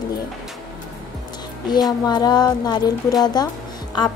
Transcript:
लिए। ये हमारा नारियल बुरादा। आप।